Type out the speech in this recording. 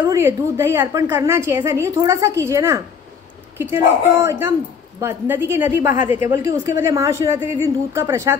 जरूरी है, दूध दही अर्पण करना चाहिए, ऐसा नहीं है थोड़ा सा कीजिए ना। कितने लोग तो एकदम नदी की नदी बहा देते हैं, बल्कि उसके बदले महाशिवरात्रि के दिन दूध का प्रसाद।